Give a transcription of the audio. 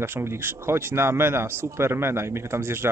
Zawsze mówili, chodź na Mena, Supermana i myśmy tam zjeżdżali.